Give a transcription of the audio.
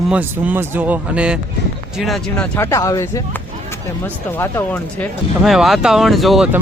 ધુમ્મસ ધુમ્મસ જોવો અને ઝીણા ઝીણા છાંટા આવે છે, એટલે મસ્ત વાતાવરણ છે. તમે વાતાવરણ જોવો.